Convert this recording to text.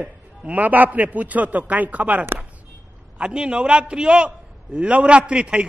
મા બાપને પૂછો તો કાંઈ ખબર જ નથી. આજની નવરાત્રીઓ લવરાત્રી થઈ.